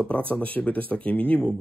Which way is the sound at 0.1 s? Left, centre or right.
Left.